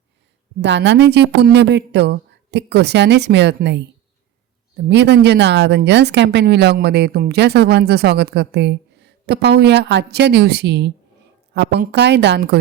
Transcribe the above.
दानाने जे पुण्य भेटतं ते कशानेच मिळत नाही. तर मी रंजना, रंजना's कॅम्पेन व्लॉगमध्ये तुमच्या सर्वांचं स्वागत करते. तर पाहूया आजच्या दिवशी आपण काय दान करू.